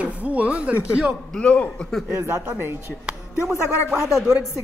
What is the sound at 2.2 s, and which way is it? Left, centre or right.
Speech, right.